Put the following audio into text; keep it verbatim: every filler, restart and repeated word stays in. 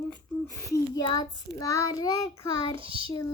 Fiyatları karşı.